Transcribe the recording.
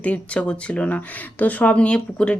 ইচ্ছা করছিল না। তো সব নিয়ে পুকুরে।